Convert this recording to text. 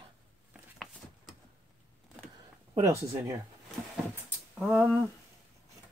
What else is in here?